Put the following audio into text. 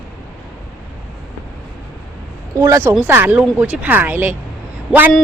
กูละสงสารลุงกูชิบหายเลย วัน